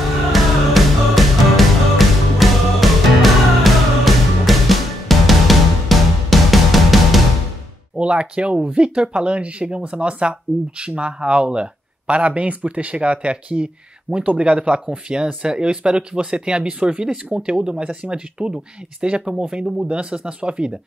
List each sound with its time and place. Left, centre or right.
0.3 s music: centre
8.0 s speech: right
15.4 s speech: right